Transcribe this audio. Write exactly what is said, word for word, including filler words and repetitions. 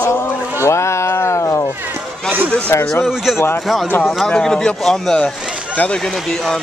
Wow. Now this, this way we get now, now they're gonna be up on the. Now they're gonna be on.